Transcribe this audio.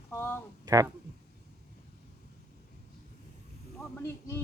ทอง ครับ โอ้มันนี่